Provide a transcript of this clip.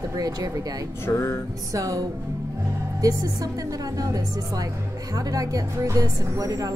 The bridge every day. Sure. So this is something that I noticed. It's like, how did I get through this and what did I